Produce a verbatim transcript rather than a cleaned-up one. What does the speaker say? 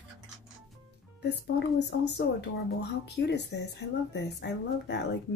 This bottle is also adorable. How cute is this? I love this. I love that like